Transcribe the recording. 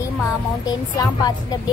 மவுண்டெயின்ஸ்லாம் பார்த்துட்டு அப்படியே.